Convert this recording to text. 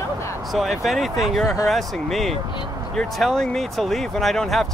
So if anything, you're harassing me. You're telling me to leave when I don't have to.